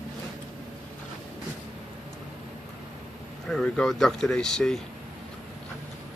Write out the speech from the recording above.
Here we go, ducted AC.